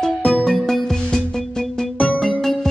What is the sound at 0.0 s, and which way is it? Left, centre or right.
Music, centre.